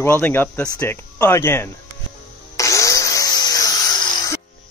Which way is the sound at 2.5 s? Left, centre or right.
Centre.